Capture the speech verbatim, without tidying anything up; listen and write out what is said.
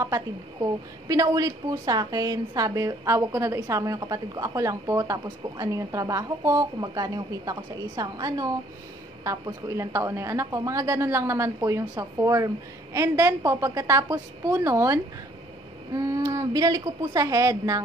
Kapatid ko. Pinaulit po sa akin, sabi, ah, wag ko na daw isama yung kapatid ko, ako lang po. Tapos kung ano yung trabaho ko, kung magkano yung kita ko sa isang ano, tapos kung ilang taon na yung anak ko, mga ganun lang naman po yung sa form. And then po, pagkatapos po nun, mm, binalik ko po sa head ng